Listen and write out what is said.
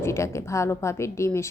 সুজিটাকে ভালোভাবে ডিমের।